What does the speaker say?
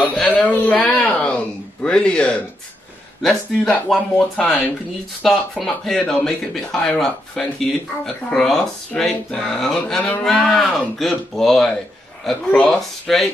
And around. Brilliant. Let's do that one more time. Can you start from up here though? Make it a bit higher up. Thank you. Across, straight down and around. Good boy. Across, straight.